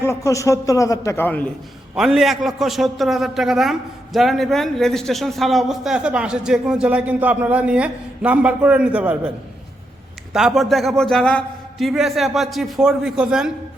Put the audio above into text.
1,70,000 টাকা only, only 1,70,000 টাকা দাম। যারা নেবেন, রেজিস্ট্রেশন ছাড়া অবস্থায় আছে, বাংলাদেশের যে কোনো জেলায় কিন্তু আপনারা নিয়ে নাম্বার করে নিতে পারবেন। তারপর দেখাবো যারা TVS Apache 4V খোঁজেন।